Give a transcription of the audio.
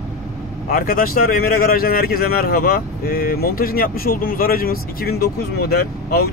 Arkadaşlar, Emre Garaj'dan herkese merhaba. Montajını yapmış olduğumuz aracımız 2009 model Audi.